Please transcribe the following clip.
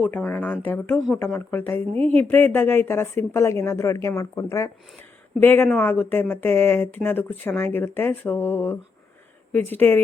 ಊಟ ಮಾಡೋಣ ಅಂತ ಹೇಳ್ಬಿಟ್ಟು ಊಟ ಮಾಡ್ಕೊಳ್ತಾ ಇದ್ದೀನಿ. ಇಬ್ಬರೇ ಇದ್ದಾಗ ಈ ಥರ ಸಿಂಪಲಾಗಿ ಏನಾದರೂ ಅಡುಗೆ ಮಾಡಿಕೊಂಡ್ರೆ ಬೇಗನೂ ಆಗುತ್ತೆ ಮತ್ತು ತಿನ್ನೋದಕ್ಕೂ ಚೆನ್ನಾಗಿರುತ್ತೆ. So vegetarian.